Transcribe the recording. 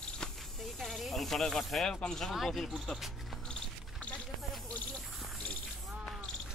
सही कह रहे। और सड़क है कम से कम 2-3 फुट तक। हाँ।